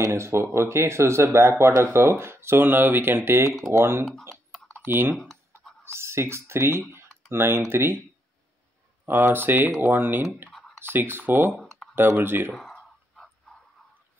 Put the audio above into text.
-4. Okay, so it's a backwater curve. So now we can take 1 in 6393 or say 1 in 6400.